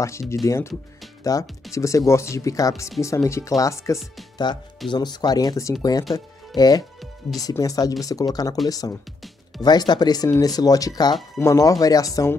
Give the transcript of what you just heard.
Parte de dentro, tá? Se você gosta de picapes, principalmente clássicas, tá? Dos anos 40, 50, é de se pensar de você colocar na coleção. Vai estar aparecendo nesse lote K uma nova variação.